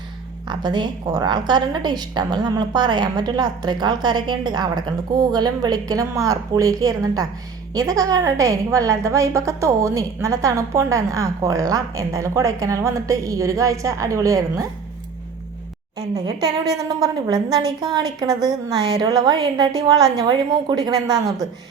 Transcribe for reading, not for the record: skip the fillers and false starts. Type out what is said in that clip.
അപ്പോൾ ദേ കുറേ ആൾക്കാരുണ്ട് കേട്ടോ, ഇഷ്ടം പോലെ. നമ്മൾ പറയാൻ പറ്റില്ല, അത്രയ്ക്ക് ആൾക്കാരൊക്കെ ഉണ്ട്. അവിടെ കിടന്ന് കൂകലും വിളിക്കലും മാർപ്പുളിയൊക്കെ ആയിരുന്നു കേട്ടോ. ഇതൊക്കെ കാണട്ടെ എനിക്ക് വല്ലാത്ത വൈബൊക്കെ തോന്നി. നല്ല തണുപ്പുണ്ടായിരുന്നു. ആ കൊള്ളാം, എന്തായാലും കൊടൈക്കനാൽ വന്നിട്ട് ഈ ഒരു കാഴ്ച അടിപൊളിയായിരുന്നു. എന്റെ കെട്ടേനെ ഇവിടെ നിന്നും പറഞ്ഞു, ഇവളെന്താണ് ഈ കാണിക്കണത്, നേരെയുള്ള വഴി ഉണ്ടാട്ടി വളഞ്ഞ വഴി മൂക്കുടിക്കണ എന്താന്നുള്ളത്.